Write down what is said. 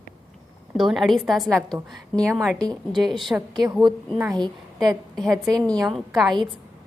2-2.5 तास लागतो. नियम अटी जे शक्य होत नाही ह्याचे नियम काहीच.